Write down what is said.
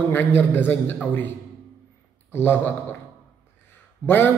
Hanyar da zan yi aure. Allahu akbar. Bayan.